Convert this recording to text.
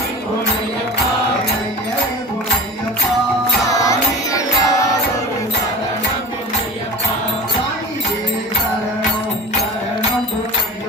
ஐயரே பொன்னையப்பா. சாமியே சரணம் சரணம்.